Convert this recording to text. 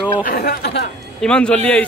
আৰু ইমান জল্দি।